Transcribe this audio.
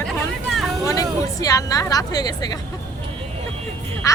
এখন অনেক ঘুরছি আর না, রাত হয়ে গেছে গা।